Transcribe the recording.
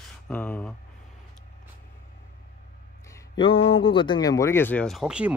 요거 같은 게 모르겠어요. 혹시.